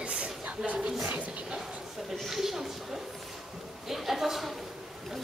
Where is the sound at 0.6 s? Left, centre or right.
Right.